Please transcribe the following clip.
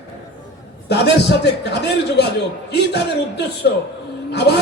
তাদের সাথে কাদের যোগাযোগ, কি তাদের উদ্দেশ্য? আবার।